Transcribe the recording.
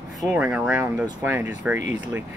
flooring around those flanges very easily.